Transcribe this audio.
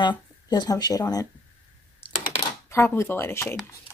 No, it doesn't have a shade on it. Probably the lightest shade.